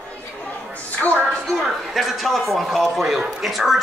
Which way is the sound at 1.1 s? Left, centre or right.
Centre.